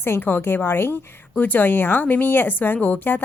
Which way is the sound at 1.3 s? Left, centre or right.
Left.